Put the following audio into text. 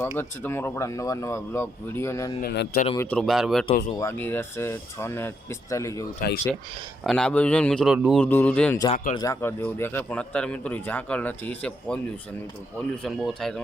સ્વાગત છે તમારો આપણા નવા નવા બ્લોગ વિડીયોની અંદર. અત્યારે મિત્રો બહાર બેઠો છું, વાગી રહેશે 6:45 જેવું થાય છે. અને આ બાજુ છે ને મિત્રો, દૂર દૂર છે ને ઝાકળ ઝાકળ જેવું દેખાય, પણ અત્યારે મિત્રો એ ઝાકળ નથી, એ છે પોલ્યુશન. મિત્રો, પોલ્યુશન બહુ થાય.